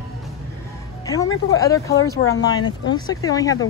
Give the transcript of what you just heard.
I don't remember what other colors were online. It looks like they only have the